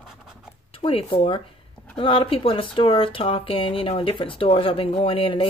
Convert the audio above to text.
24. A lot of people in the store talking, you know, in different stores I've been going in and they